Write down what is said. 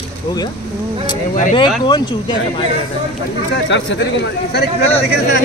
हो गया। अबे कौन चूतिया ऐसा मार रहा था? सर छतरी को सर एक मिनट देखिए सर।